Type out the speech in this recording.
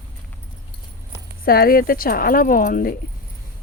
శారీ అయితే చాలా బాగుంది.